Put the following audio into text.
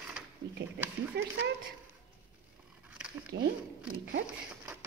We take the scissors out. Again, we cut.